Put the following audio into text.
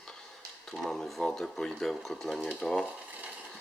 Tu mamy wodę, poidełko dla niego.